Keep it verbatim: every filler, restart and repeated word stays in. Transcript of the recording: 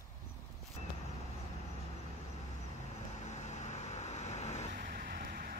(no speech)